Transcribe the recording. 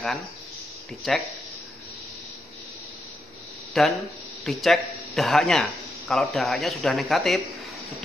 Kan dicek dan dicek dahaknya. Kalau dahaknya sudah negatif,